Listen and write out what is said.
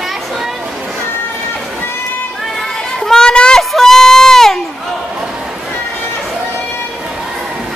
Come on, Ashlyn!